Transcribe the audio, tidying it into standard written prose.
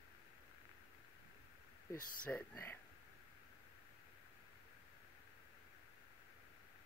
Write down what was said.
Just sitting there.